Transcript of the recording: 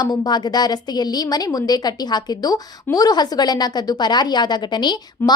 ಮುಂಭಾಗದ ರಸ್ತೆಯಲ್ಲಿ ಮನೆ ಮುಂದೆ ಕಟ್ಟಿಹಾಕಿದ್ದು ಮೂರು ಹಸುಗಳನ್ನು ಕದ್ದು ಪರಾರಿಯಾದ ಘಟನೆ.